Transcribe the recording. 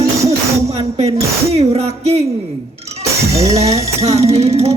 ผู้ชมอันเป็นที่รักยิ่ง และฉากนี้พบ